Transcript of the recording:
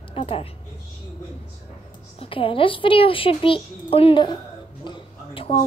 Okay. Okay, this video should be under 12.